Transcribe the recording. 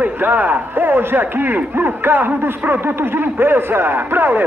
Hoje aqui no Carro dos Produtos de Limpeza. Para